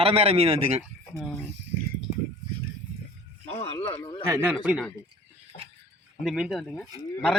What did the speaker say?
மரமேற மீன் வந்துங்க. இந்தாங்க, புடி நான் இந்த மீன் தான் வந்துங்க. மர.